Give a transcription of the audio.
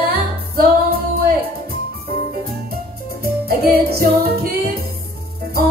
That's all the way. I get your kicks.